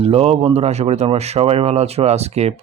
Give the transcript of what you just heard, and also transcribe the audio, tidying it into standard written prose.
Hello বন্ধুরা, আশা করি তোমরা সবাই ভালো আছো। আজকে